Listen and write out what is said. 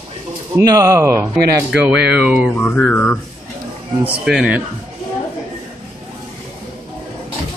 No! I'm gonna have to go way over here and spin it.